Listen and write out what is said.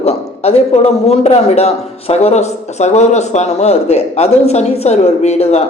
அதே போல் மூன்றாம் இடம் சகோதரஸ்தானமும் வருது. அதுவும் சனீஸ்வரர் வீடு தான்.